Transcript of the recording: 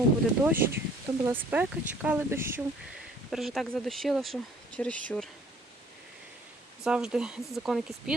Буде дощ, то була спека, чекали дощу. Тепер вже так задощило, що чересчур. Завжди закон якийсь.